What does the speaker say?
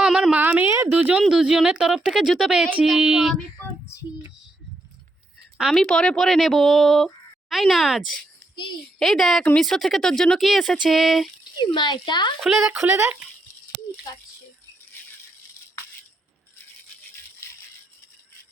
আমার মা মেয়ে দুজন দুজনের তরফ থেকে জুতো পেয়েছি। আমি পরে পরে নেব। আইনাজ, এই দেখ মিশো থেকে তোর জন্য কি এসেছে। খুলে দেখ, খুলে দেখ। ঠিক আছে।